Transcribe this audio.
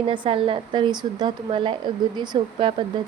नसाल ना तरीसुद्धा तुम्हाला अगदी सोप्या पद्धती.